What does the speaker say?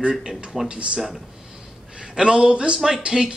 127. And although this might take